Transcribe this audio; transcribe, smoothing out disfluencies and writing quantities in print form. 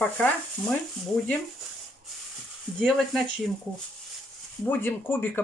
Пока мы будем делать начинку. Будем кубиком.